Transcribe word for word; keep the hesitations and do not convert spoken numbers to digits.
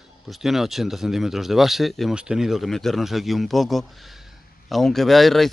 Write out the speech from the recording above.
Pues tiene ochenta centímetros de base, hemos tenido que meternos aquí un poco. Aunque veáis raíces.